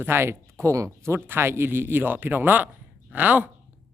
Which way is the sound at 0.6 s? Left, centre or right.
Right.